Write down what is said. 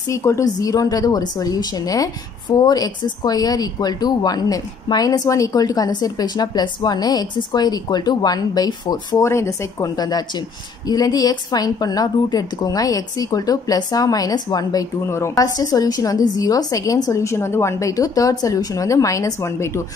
Equal to 0ன்றது ஒரு solution. 4 x square equal to 1, minus 1 equal to அந்த side போயிடுச்சுன்னா plus 1, x square equal to 1 by 4. ஃபோரை இந்த side கொண்டு வந்தாச்சு. இதுலேருந்து எக்ஸ் ஃபைண்ட் பண்ணால் ரூட் எடுத்துக்கோங்க. X equal to plus or minus 1 by 2ன்னு வரும். ஃபர்ஸ்ட் சொல்யூஷன் வந்து 0, செகண்ட் சொல்யூஷன் வந்து 1 by 2, third solution வந்து மைனஸ் 1 by 2.